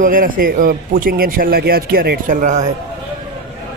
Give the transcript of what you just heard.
वगैरह से पूछेंगे इंशाल्लाह कि आज क्या रेट चल रहा है।